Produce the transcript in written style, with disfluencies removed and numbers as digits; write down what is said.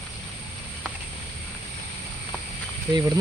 ഇവിടുന്ന്.